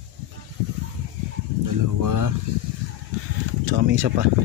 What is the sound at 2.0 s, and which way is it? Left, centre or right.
Speech, right.